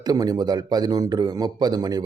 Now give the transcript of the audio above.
10 மணி முதல் 11:30 மணி.